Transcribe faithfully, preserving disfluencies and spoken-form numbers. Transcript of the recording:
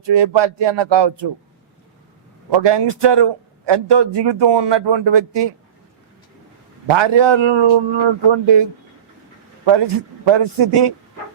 ఏ party అన్నా కావచ్చు. ఒక యంగ్స్టరు, ఎంతో జీవితం ఉన్నటువంటి వ్యక్తి, భార్యలు ఉన్నటువంటి పరిస్థితి పరిస్థితి.